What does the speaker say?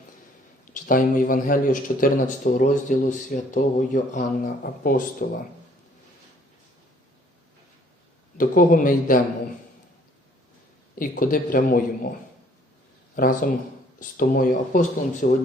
Читаємо Євангелію з 14 розділу святого Йоанна Апостола. До кого ми йдемо і куди прямуємо? Разом з Томою Апостолом сьогодні.